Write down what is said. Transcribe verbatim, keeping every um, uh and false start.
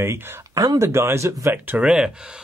And the guys at Vector Air.